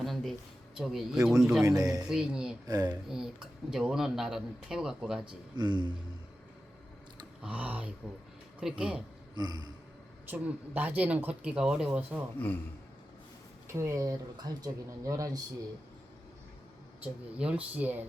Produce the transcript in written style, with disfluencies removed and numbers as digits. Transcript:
가는데 저기 그게 이정주 장로님 운동이네. 부인이 예. 이제 오는 날은 태워갖고 가지. 아이고 그렇게 좀 낮에는 걷기가 어려워서 교회를 갈 적에는 11시 저기 10시에.